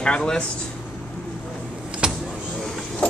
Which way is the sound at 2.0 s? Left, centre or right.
Centre.